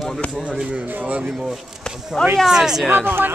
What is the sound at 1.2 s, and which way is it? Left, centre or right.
Speech, centre.